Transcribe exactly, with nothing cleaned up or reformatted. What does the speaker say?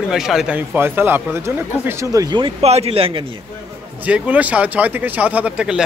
শাড়িতে আমি ফয়সাল আপনাদের জন্য খুবই সুন্দর ইউনিক পার্টি লেহেঙ্গা নিয়ে, যেগুলো সাড়ে ছয় থেকে সাত হাজার টাকা।